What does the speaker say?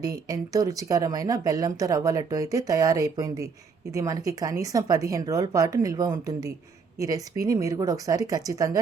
ఎంతో రుచికరమైన బెల్లంతో రవ్వ లడ్డు అయితే తయారైపోయింది. ఇది మనకి కనీసం 15 రోజుల పాటు నిల్వ ఉంటుంది. ఈ రెసిపీని మీరు కూడా ఒకసారి ఖచ్చితంగా